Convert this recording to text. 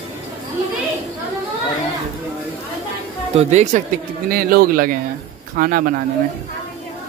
तो देख सकते कितने लोग लगे हैं खाना बनाने में।